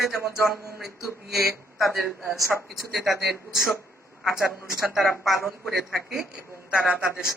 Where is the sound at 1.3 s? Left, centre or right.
Centre.